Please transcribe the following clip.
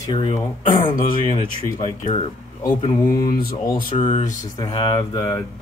Those are going to treat like your open wounds, ulcers, if they have the